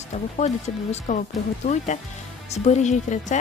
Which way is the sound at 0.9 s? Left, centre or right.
Left.